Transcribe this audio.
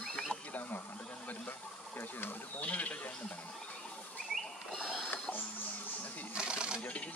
എനിക്ക് ഇടാമെന്നോ എന്നിട്ട് ഞാൻ വരുമ്പോൾ ക്യാഷ് തരാം. ഒരു 3 പേരുടെ ചെയ്യുന്നുണ്ട് അങ്ങനെ. പിന്നെ.